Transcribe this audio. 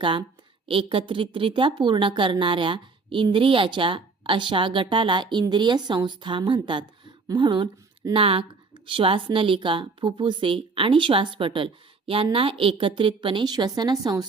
एकत्रितरित्या पूर्ण करणाऱ्या इंद्रियाच्या अशा गटाला इंद्रिय संस्था म्हणतात. म्हणून नाक, श्वासनलिका, फुफ्फुसे आणि श्वासपटल यांना एकत्रितपणे श्वसनसंस्था.